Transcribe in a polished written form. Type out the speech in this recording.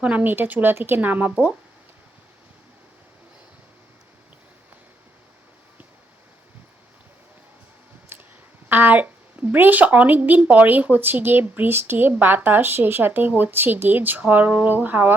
এখন আমি এটা চুলা থেকে নামাবো। আর বেশ অনেক দিন পরে হচ্ছে গিয়ে বৃষ্টি বাতাস, সেই সাথে হচ্ছে গিয়ে ঝড়ো হাওয়া।